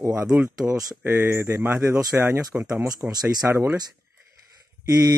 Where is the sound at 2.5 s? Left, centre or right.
Right.